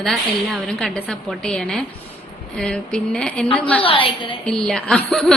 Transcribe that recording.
എല്ലാവരും കണ്ട് സപ്പോർട്ട് ചെയ്യണേ. പിന്നെ ഇന്ന് ഇല്ല.